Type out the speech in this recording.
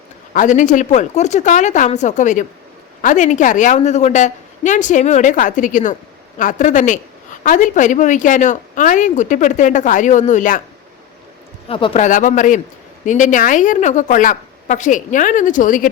അതിനും ചിലപ്പോൾ കുറച്ച് കാലതാമസമൊക്കെ വരും. അതെനിക്കറിയാവുന്നത് കൊണ്ട് ഞാൻ ക്ഷമയോടെ കാത്തിരിക്കുന്നു, അത്ര തന്നെ. അതിൽ പരിഭവിക്കാനോ ആരെയും കുറ്റപ്പെടുത്തേണ്ട കാര്യമൊന്നുമില്ല. അപ്പോൾ പ്രതാപൻ പറയും, നിന്റെ ന്യായീകരണമൊക്കെ കൊള്ളാം, പക്ഷേ ഞാനൊന്ന് ചോദിക്കട്ടെ.